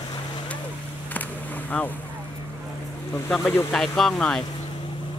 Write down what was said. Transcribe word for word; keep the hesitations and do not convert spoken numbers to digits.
เอา ผมต้องไปอยู่ไกลกล้องหน่อย